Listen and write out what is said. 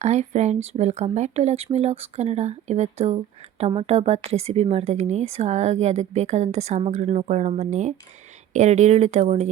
Hi friends, welcome back to Lakshmi Vlogs Kannada. ಇವತ್ತು tomato Baat recipe ಮಾಡ್ತಾಯಿದ್ದೀನಿ. So ಹಾಗಾಗಿ ಅದಕ್ಕೆ ಬೇಕಾದಂಥ ಸಾಮಗ್ರಿಗಳು ನೋಡ್ಕೊಳ್ಳೋಣ ಬನ್ನಿ. 2 ಈರುಳ್ಳಿ ತೊಗೊಂಡಿದ್ದೀನಿ.